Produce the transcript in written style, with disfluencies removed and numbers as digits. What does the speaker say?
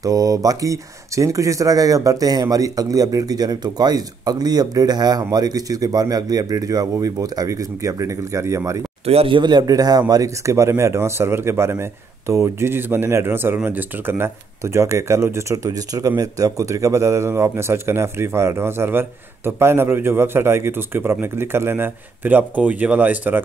तो बाकी सीन कुछ इस तरह का। बढ़ते हैं हमारी अगली अपडेट की जानिब। तो गाइस अगली अपडेट है हमारे किस चीज़ के बारे में, अगली अपडेट जो है वो भी बहुत हैवी किस्म की अपडेट निकल के आ रही है हमारी। तो यार ये वाली अपडेट है हमारी किसके बारे में, एडवांस सर्वर के बारे में। तो जिस बंदे ने एडवांस सर्वर में रजिस्टर करना है तो जाके कर लो रजिस्टर। तो रजिस्टर का मैं आपको तरीका बता देता हूँ। तो आपने सर्च करना है free fire advance server. तो पहले नंबर पर जो वेबसाइट आएगी तो उसके ऊपर आपने क्लिक कर लेना है। फिर आपको ये वाला इस तरह।